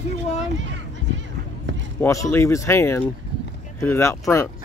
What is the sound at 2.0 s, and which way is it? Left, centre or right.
Speech, centre.